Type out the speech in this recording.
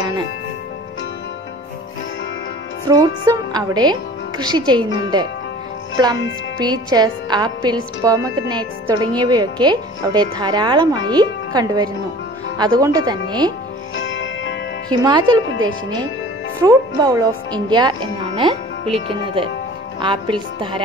ഫ്രൂട്ട്സും അവിടെ കൃഷി ചെയ്യുന്നുണ്ട്. Plums, peaches, apples, പോമഗ്രനേറ്റ്സ് തുടങ്ങിയവയൊക്കെ അവിടെ ധാരാളമായി കണ്ടുവരുന്നു. അതുകൊണ്ട് തന്നെ Himachal പ്രദേശിനെ fruit bowl of India എന്നാണ് വിളിക്കുന്നത്. ആപ്പിൾസ്.